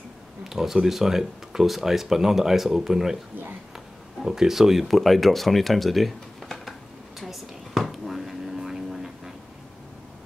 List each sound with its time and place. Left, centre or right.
0.4 s speech: centre
4.2 s speech: centre
7.2 s whispering: centre